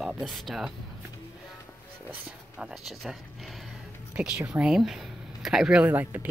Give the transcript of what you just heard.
All this stuff. So this, oh, that's just a picture frame. I really like the